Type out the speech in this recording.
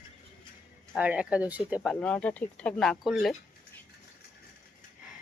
আর একাদশীতে পালনাটা ঠিকঠাক না করলে।